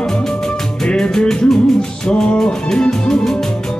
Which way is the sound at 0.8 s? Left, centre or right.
Centre.